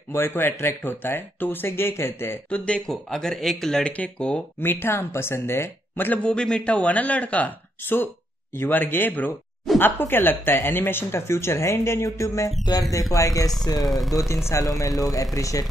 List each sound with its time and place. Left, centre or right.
0.1 s speech: left
2.5 s speech: centre
4.6 s speech: left
12.7 s speech: left
13.1 s speech: left
13.8 s speech: centre
14.8 s speech: left